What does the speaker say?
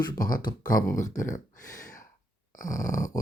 Дуже багато кавових дерев.